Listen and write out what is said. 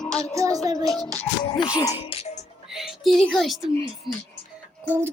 Arkadaşlar bak, bakın. Delik açtım resmen. Koltuk.